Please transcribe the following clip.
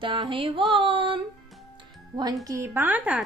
है 1। 1 के बाद।